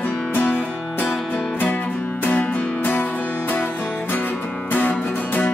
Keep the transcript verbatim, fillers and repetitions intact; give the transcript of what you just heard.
(no speech)